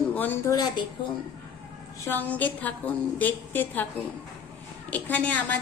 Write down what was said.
বন্ধুরা দেখুন, সঙ্গে থাকুন, দেখতে থাকুন। এখানে আমাদের।